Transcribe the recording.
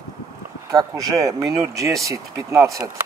Как уже минут 10-15.